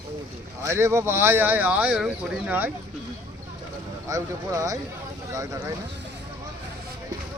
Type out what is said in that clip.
আরে বাবা, আয় আয় আয়, ওরকম করি না, আয় আয়, উঠে পড়, আয়, রাগ দেখাই না।